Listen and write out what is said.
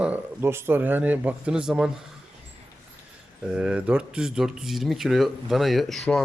Dostlar, yani baktığınız zaman 400-420 kilo danayı şu an.